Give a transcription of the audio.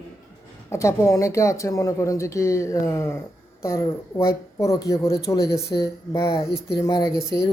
আচ্ছা আপু, অনেকে আছে মনে করেন যে কি তার ওয়াইফ পরকীয় করে চলে গেছে বা স্ত্রী মারা গেছে।